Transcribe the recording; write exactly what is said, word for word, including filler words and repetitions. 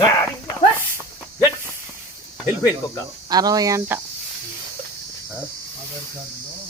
వెళ్ళిపోయింది కుక్క. అరవై అంట.